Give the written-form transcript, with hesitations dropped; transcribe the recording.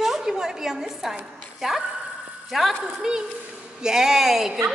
You want to be on this side. Duck, duck with me. Yay, good.